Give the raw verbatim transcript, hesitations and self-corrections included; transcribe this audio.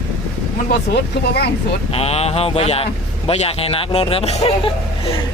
มันบ่สุดคือบ่ว่างสุด อ๋อเฮาบ่อยากบ่อยากให้นักรถครับ